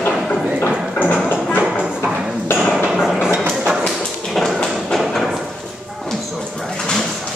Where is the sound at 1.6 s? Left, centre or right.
Right.